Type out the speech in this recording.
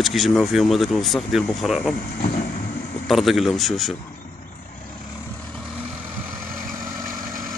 كيجمعوا فيهم هذاك الوسخ ديال بوخرارب وطردق لهم. شوف شوف.